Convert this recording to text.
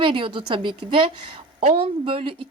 Veriyordu tabii ki de. 10 bölü